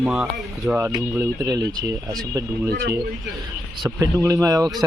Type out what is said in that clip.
માં જો આ ડુંગળી ઉતરેલી છે, આ સફેદ ડુંગળી છે. સફેદ ડુંગળીમાં આવક.